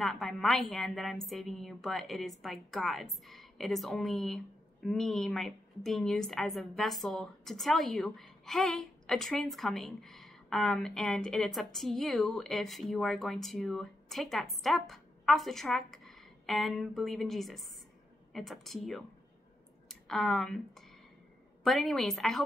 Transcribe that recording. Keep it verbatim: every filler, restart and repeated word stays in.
Not by my hand that I'm saving you, but it is by God's. It is only me, my being used as a vessel to tell you, hey, a train's coming. Um, and it, it's up to you if you are going to take that step off the track and believe in Jesus. It's up to you. Um, but anyways, I hope